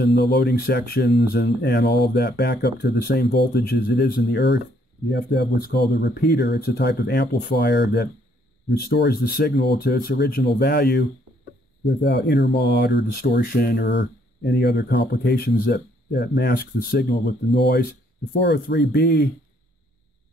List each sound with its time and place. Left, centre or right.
0.0 s speech: left